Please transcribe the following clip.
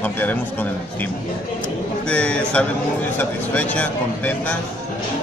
Ampliaremos con el tiempo. Sale muy satisfecha, contenta.